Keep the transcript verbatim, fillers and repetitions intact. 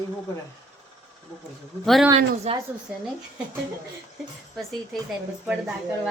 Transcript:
શું કરે? બપોર છે. ભરવાનું જાસુ છે નહીં, પછી થઈ જાય, પછી પડદા કરવા.